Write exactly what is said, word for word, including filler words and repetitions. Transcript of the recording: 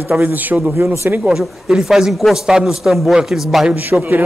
Talvez esse show do Rio, não sei nem qual show. Ele faz encostado nos tambores, aqueles barril de chopp que ele.